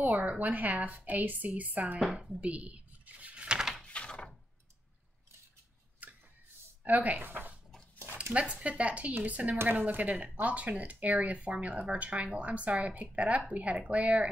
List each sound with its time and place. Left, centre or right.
0.0 s a woman's voice: right
2.1 s speech: centre
2.4 s a sound: right
3.4 s a sound: centre
3.8 s thunk: left
6.0 s tick-tock: right
6.8 s a woman's voice: right
8.3 s a woman's voice: right